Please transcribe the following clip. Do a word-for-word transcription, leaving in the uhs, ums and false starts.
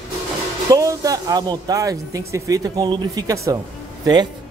Toda a montagem tem que ser feita com lubrificação, certo?